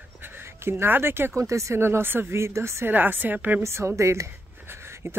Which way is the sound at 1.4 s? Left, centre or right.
Right.